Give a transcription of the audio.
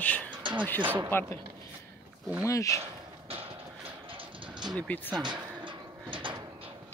Așa este o parte cu mânj lipițan.